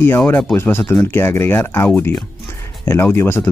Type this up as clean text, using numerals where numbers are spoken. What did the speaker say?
Y ahora pues vas a tener que agregar audio. El audio vas a tener